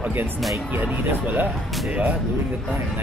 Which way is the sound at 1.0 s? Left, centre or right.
Right.